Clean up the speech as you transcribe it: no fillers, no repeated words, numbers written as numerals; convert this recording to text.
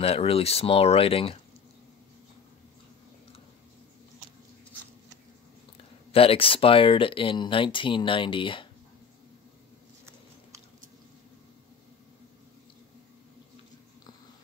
That really small writing. That expired in 1990.